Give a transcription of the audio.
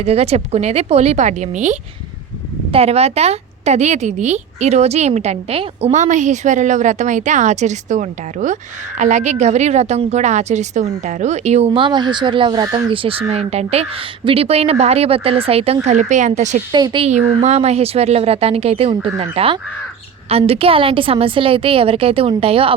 పండుగగా చెప్పుకునేది పోలీపాడ్యమి. తర్వాత తదియ తిథి. ఈరోజు ఏమిటంటే ఉమామహేశ్వరుల వ్రతం అయితే ఆచరిస్తూ ఉంటారు. అలాగే గౌరీ వ్రతం కూడా ఆచరిస్తూ ఉంటారు. ఈ ఉమామహేశ్వరుల వ్రతం విశేషం ఏంటంటే విడిపోయిన భార్యాభర్తలు సైతం కలిపే అంత శక్తి అయితే ఈ ఉమామహేశ్వరుల వ్రతానికి అయితే ఉంటుందంట. అందుకే అలాంటి సమస్యలు అయితే ఎవరికైతే ఉంటాయో.